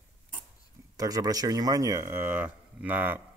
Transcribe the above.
Также обращаю внимание на